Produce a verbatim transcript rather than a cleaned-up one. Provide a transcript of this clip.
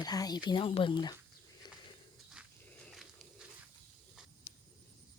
ถ่ายให้พี่น้องเบิ่งแล้ว